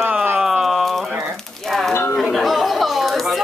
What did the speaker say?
Oh. Yeah. Oh.